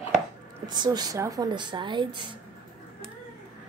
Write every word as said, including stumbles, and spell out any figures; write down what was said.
It's so soft on the sides.